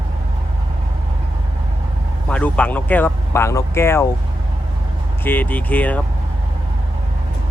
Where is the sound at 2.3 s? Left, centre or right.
Centre.